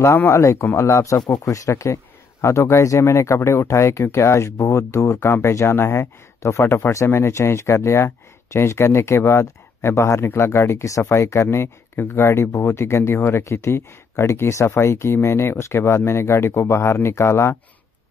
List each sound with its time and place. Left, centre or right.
0.2 s a man's voice: left